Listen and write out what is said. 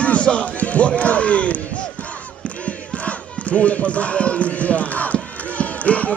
Siniša Borinović. Tule pa znajde Olimpija. In jo